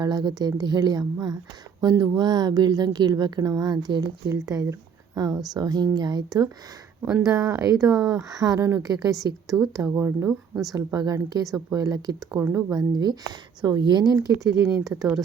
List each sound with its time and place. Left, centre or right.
0.0 s a woman's voice: right
5.5 s a woman's voice: right
7.3 s a woman's voice: right
8.8 s a woman's voice: right
9.9 s speech: right
10.9 s a woman's voice: right
12.7 s a woman's voice: right
13.6 s speech: right